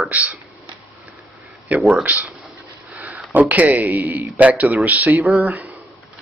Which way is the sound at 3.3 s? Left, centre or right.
Right.